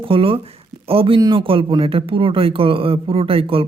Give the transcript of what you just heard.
হলো অভিন্ন কল্পনা, এটা পুরোটাই কল্পনা।